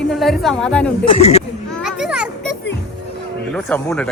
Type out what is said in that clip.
എന്നുള്ളൊരു സമാധാനമുണ്ട്. ഇതിലോ സംഭവം ഉണ്ട്.